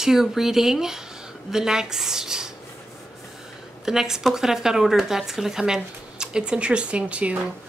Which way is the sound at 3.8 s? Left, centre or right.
Centre.